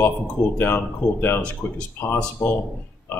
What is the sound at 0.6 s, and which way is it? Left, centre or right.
Speech, left.